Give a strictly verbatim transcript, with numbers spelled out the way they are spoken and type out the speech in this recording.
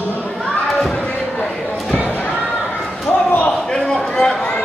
Get him off the rope.